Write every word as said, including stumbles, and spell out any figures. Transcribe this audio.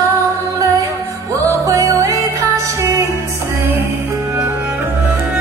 悲，我会为他心碎。